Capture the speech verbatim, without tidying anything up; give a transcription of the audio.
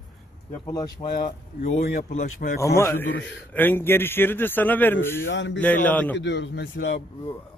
Yapılaşmaya, yoğun yapılaşmaya Ama karşı duruş. En geniş yeri de sana vermiş Ee, Yani biz aldık Leyla Hanım. gidiyoruz mesela.